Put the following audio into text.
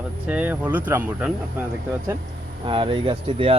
হচ্ছে হলুদ রামবুটান, আপনারা দেখতে পাচ্ছেন। আর এই গাছটি দেয়া।